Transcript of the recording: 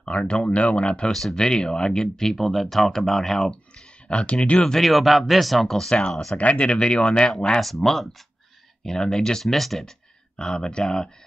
don't know when I post a video. I get people that talk about how, can you do a video about this, Uncle Sal? It's like, I did a video on that last month, you know, and they just missed it. But